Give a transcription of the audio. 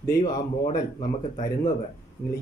ദൈവം ആ മോഡൽ നമുക്ക് തരുന്നത്. നിങ്ങൾ.